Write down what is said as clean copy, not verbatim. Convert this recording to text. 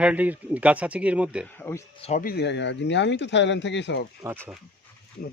ভ্যারাইটির গাছ আছে কি এর মধ্যে? ওই সবই অ্যাডিনিয়ামই তো থাইল্যান্ড থেকেই সব। আচ্ছা।